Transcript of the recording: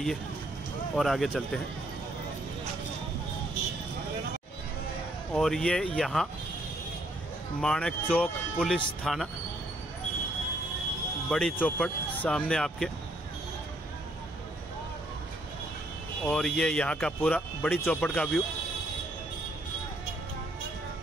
ये और आगे चलते हैं। और ये यहाँ माणक चौक पुलिस थाना बड़ी चौपड़ सामने आपके, और ये यहाँ का पूरा बड़ी चौपड़ का व्यू।